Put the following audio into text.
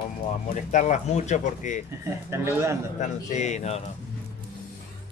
Vamos a molestarlas mucho porque están leudando. Están, sí, no.